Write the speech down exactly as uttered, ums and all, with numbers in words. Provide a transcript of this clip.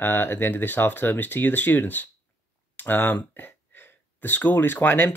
uh, at the end of this half term is to you, the students. Um, the school is quite an empty.